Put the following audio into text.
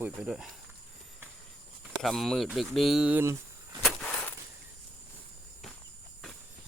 คุยไปด้วย ค่ำมืดดึกดื่น